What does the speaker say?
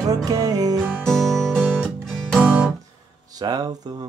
Again. South of